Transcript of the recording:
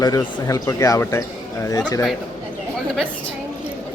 ഒരു ഹെൽപ്പൊക്കെ ആവട്ടെ ചേച്ചിയുടെ. All the best.